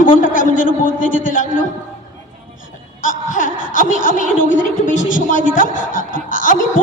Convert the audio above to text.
জীবনটা কেমন যেন বদলে যেতে লাগলো। হ্যাঁ, আমি আমি রোগীদের একটু বেশি সময় দিতাম। আমি।